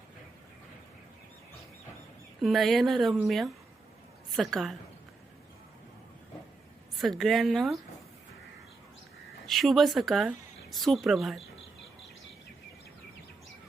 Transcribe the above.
नयनरम्य सकाळ. सगळ्यांना शुभ सकाळ, सुप्रभात.